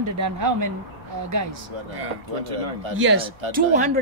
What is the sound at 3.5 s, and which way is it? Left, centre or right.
Speech, centre.